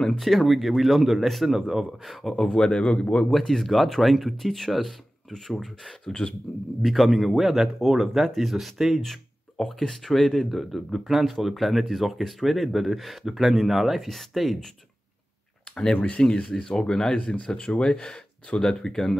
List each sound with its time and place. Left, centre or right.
0.2 s speech: centre
2.0 s speech: centre; by 3.3 s left
3.3 s speech: centre
6.0 s speech: centre
6.8 s speech: centre
15.7 s speech: left